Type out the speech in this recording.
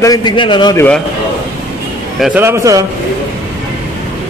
Rin tignan, ano, di ba? Kaya salamat, sir.